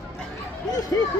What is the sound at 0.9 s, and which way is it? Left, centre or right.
Speech, left.